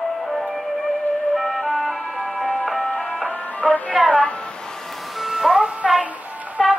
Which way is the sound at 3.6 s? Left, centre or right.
Centre.